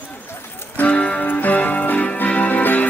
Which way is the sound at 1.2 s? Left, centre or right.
Left.